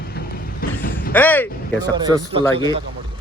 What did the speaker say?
Successful ಆಗಿ.